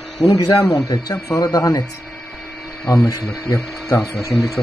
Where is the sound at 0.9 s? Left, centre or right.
Left.